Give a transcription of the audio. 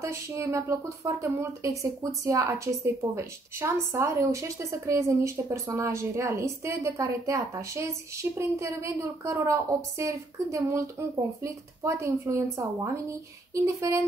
Și mi-a plăcut foarte mult execuția acestei povești. Șansa reușește să creeze niște personaje realiste de care te atașezi și prin intermediul cărora observi cât de mult un conflict poate influența oamenii, indiferent